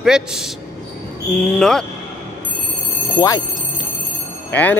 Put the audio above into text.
Pitch, not quite. And